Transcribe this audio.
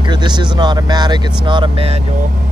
This is an automatic, it's not a manual.